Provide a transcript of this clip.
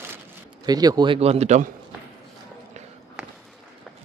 பெரிய குகைக்கு வந்துட்டோம்.